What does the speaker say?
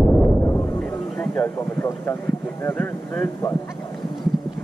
Chicos on the cross country. Now they're in third place.